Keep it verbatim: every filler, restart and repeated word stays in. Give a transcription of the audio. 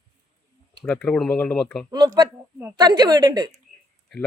ഇവിടെ എത്ര കുടുംബങ്ങളുണ്ട് മൊത്തം? മുപ്പത്തഞ്ച് വീടുണ്ട്.